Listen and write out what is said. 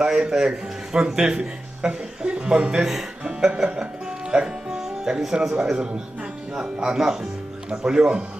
Як понтифік. Понтифік. Як він це називає, забув? А, напій. Наполеон.